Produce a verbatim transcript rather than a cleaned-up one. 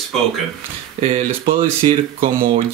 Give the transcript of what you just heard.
Spoken. Eh, les puedo decir como.